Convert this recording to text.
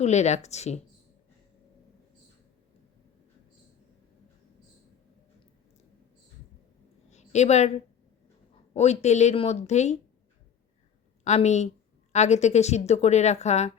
তুলে রাখছি। এবার ওই তেলের মধ্যেই আমি আগে থেকে সিদ্ধ করে রাখা।